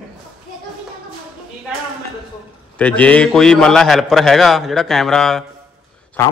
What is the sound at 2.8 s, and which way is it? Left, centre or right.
A man's voice, centre.